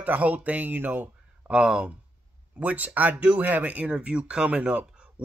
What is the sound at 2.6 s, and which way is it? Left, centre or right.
Speech, right.